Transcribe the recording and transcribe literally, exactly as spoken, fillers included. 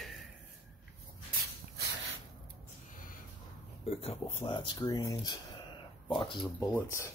A couple flat screens, boxes of bullets.